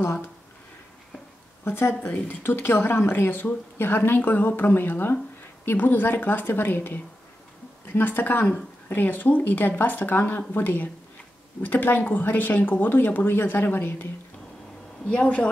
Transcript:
Салат. Оце тут кілограм рису, я гарненько його промила і буду зараз класти варити. На стакан рису йде 2 стакана води. В тепленьку гаряченьку воду я буду її зараз варити. Я вже